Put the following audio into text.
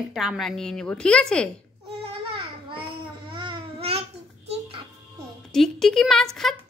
একটা আমরা নিয়ে নেব, ঠিক আছে? টিকটিকি মাছ খাচ্ছে।